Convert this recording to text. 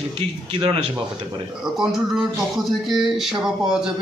কি কি ধরনের সেবা পেতে পারে? কন্ট্রোল রুমের পক্ষ থেকে সেবা পাওয়া যাবে।